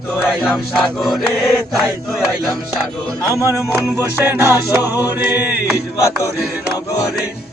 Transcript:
তো আইলাম সাগরে, তাই তো আইলাম সাগরে। আমার মন বসে না শহরে, ইট পাথরের নগরে।